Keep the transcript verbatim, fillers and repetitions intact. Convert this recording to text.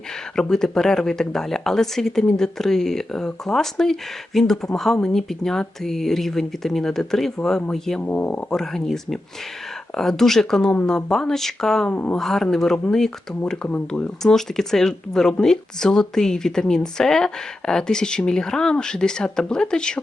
Робити перерви і так далі. Але цей вітамін Д три класний, він допомагав мені підняти рівень вітаміна Д три в моєму організмі. Дуже економна баночка, гарний виробник, тому рекомендую. Знову ж таки, цей виробник, золотий вітамін С, тисяча міліграм, шістдесят таблеточок.